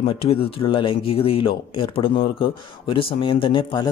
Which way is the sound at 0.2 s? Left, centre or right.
Left.